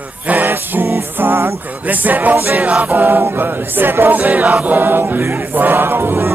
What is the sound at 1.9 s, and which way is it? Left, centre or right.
Choir, right.